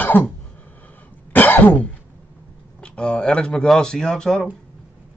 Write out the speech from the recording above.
Alex McGaw, Seahawks auto.